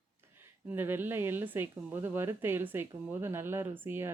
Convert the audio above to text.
இந்த வெள்ளை எள்ளு சேர்க்கும்போது, வறுத்த எள் சேர்க்கும்போது நல்லா ருசியாக.